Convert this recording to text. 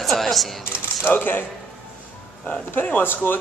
That's all I've seen it do. So. Okay. Depending on what school, it